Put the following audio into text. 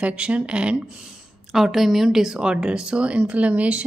Infection and autoimmune disorders. So inflammation.